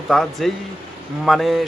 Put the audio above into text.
যেই মানে।